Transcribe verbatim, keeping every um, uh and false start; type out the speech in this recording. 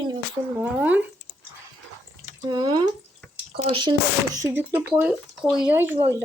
Oynuyorsun lan? Hı? Karşında sucuklu poy Poyraz var.